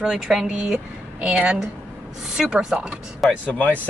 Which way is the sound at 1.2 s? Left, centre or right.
Right.